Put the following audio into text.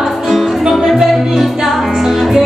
No me permitas que